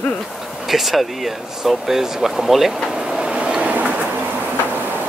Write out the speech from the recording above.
Quesadillas, sopes, guacamole.